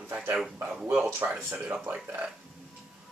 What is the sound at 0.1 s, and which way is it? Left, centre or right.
Speech, right.